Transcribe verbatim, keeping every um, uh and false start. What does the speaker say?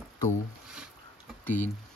दो, तीन।